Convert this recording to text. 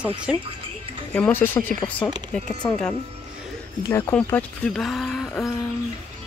Centimes. Il y a moins 70%, il y a 400 grammes. De la compote plus bas.